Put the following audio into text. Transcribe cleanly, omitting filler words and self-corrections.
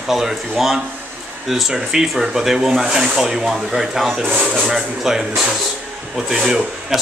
Color if you want. There's a certain fee for it, but they will match any color you want. They're very talented at American Clay, and this is what they do. Now,